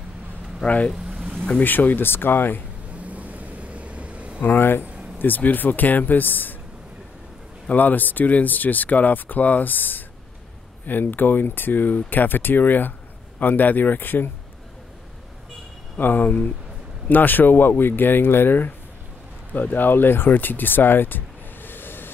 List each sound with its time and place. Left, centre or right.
0.6 s speech: centre
0.9 s vehicle: centre
1.6 s speech: left
3.0 s vehicle: right
4.4 s speech: left
7.7 s speech: left
16.0 s speech: left